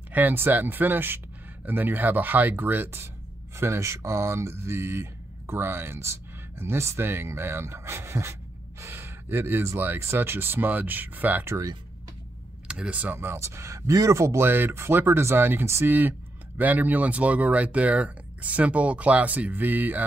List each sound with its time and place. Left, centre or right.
0.1 s speech: right
12.6 s speech: centre
13.0 s speech: right
14.4 s speech: right
15.9 s speech: right